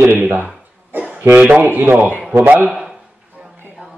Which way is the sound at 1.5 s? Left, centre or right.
Right.